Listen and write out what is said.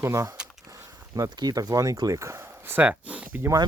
На такий так званий клик. Все, піднімаємо.